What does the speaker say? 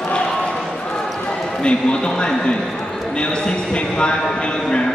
美国东岸队， Male 65 kg。